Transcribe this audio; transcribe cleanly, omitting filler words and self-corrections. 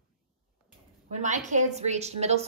When my kids reached middle